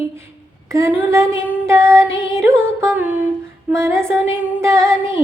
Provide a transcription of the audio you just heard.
కనుల నిండా నీ రూపం, మనసు నిండా నీ.